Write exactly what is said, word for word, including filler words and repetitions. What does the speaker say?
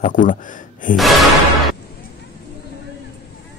Hakuna. Hey.